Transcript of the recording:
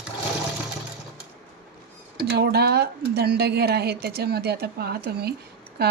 जेवढा दंडघेर आहे त्याच्यामध्ये आता पहा तुम्ही.